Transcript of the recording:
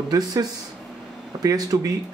This is appears to be